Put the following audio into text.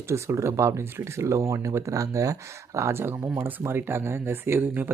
சொல்கிறப்பா அப்படின்னு சொல்லிட்டு சொல்லவும் உடனே பார்த்தீங்கன்னா ராஜாங்கமும் மனசு மாறிட்டாங்க. இந்த சேதுவுமே.